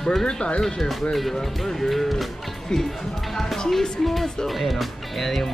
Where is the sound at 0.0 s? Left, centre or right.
Centre.